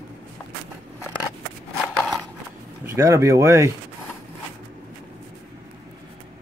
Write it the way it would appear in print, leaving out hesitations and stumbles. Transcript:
There's got to be a way.